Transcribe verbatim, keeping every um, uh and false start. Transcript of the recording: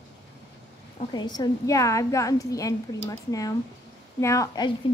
Okay, so yeah, I've gotten to the end pretty much now. Now, as you can